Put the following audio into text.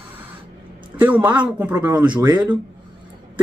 Tem o Marlon com problema no joelho.